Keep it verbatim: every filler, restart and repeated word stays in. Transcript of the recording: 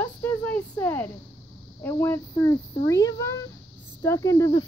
Just as I said, it went through three of them, stuck into the